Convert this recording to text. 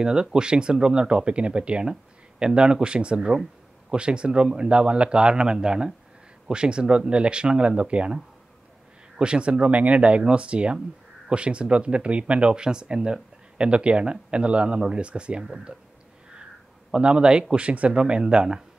ചെയ്യുന്നത് Cushing syndrome എന്ന ടോപ്പിക്കിനെ പറ്റിയാണ്. എന്താണ് Cushing syndrome? Cushing syndrome ഉണ്ടാവാനുള്ള കാരണം എന്താണ്? കുഷിംഗ് സിൻഡ്രോമിൻ്റെ ലക്ഷണങ്ങൾ എന്തൊക്കെയാണ്? കുഷിംഗ് സിൻഡ്രോം എങ്ങനെ ഡയഗ്നോസ് ചെയ്യാം? കുഷിംഗ് സിൻഡ്രോത്തിൻ്റെ ട്രീറ്റ്മെൻറ്റ് ഓപ്ഷൻസ് എന്തൊക്കെയാണ് എന്നുള്ളതാണ് നമ്മളോട് ഡിസ്കസ് ചെയ്യാൻ പോകുന്നത്. ഒന്നാമതായി കുഷിംഗ് സിൻഡ്രോം എന്താണ്?